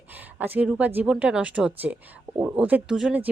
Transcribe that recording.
আজকে রূপার জীবনটা নষ্ট হচ্ছে, ওদের দুজনের।